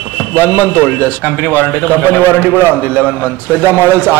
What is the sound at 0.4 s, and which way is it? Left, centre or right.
A man's voice, left.